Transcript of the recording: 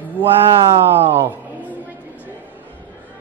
Wow.